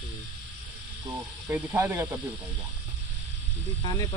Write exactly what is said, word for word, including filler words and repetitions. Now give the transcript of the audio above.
तो कहीं दिखाई देगा तब भी बताइएगा। दिखाने पर।